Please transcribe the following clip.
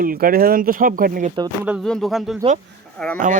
গাড়ি সাজানো তো সব খাটনি করতে হবে। তোমরা দুজন দোকান তুলছো। আর আমাকে।